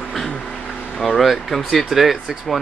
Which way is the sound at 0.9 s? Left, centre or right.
Centre.